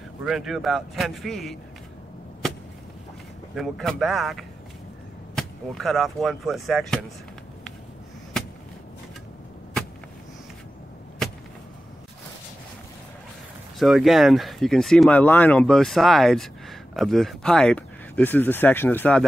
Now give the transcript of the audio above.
We're going to do about 10 feet, then we'll come back and we'll cut off 1 foot sections. So again, you can see my line on both sides of the pipe. This is the section of sod.